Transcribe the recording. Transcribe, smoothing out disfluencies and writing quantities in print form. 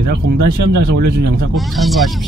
공단 시험장에서 올려준 영상 꼭 참고하십시오.